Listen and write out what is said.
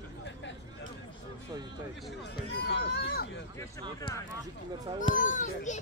Stoi tej, stoi rzuti na całą.